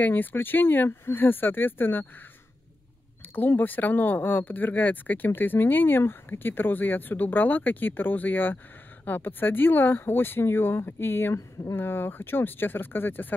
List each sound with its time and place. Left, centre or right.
0.0 s speech: left
3.3 s speech: left